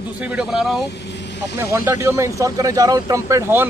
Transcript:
दूसरी वीडियो बना रहा हूँ। अपने होंडा डियो में इंस्टॉल करने जा रहा हूँ ट्रम्पेट हॉर्न।